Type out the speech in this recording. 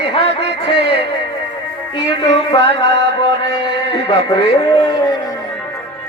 দিছে ইউটিউব বালা বনে। বাপরে।